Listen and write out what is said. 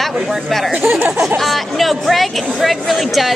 That would work better. No, Greg really does.